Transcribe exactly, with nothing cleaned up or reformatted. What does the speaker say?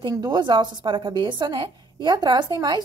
Tem duas alças para a cabeça, né? E atrás tem mais